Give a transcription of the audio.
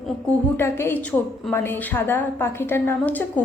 কুহুটাকে, এই মানে সাদা পাখিটার নাম হচ্ছে।